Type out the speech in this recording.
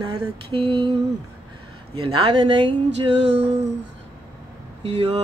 Not a king, you're not an angel, you're